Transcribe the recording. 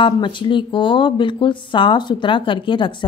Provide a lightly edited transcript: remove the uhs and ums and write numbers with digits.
आप मछली को बिल्कुल साफ़ सुथरा करके रख सकते।